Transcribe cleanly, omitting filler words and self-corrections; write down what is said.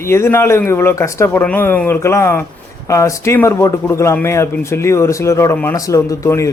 எதனால இவங்க இவ்வளோ கஷ்டப்படணும், இவங்களுக்கெல்லாம் ஸ்டீமர் போட்டு கொடுக்கலாமே அப்படின்னு சொல்லி ஒரு சிலரோட மனசில் வந்து தோணி.